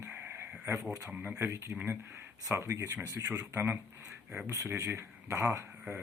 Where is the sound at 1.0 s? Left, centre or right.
Centre.